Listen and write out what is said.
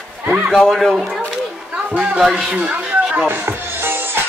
Pwihn kaweneu, pwihn kaisuh.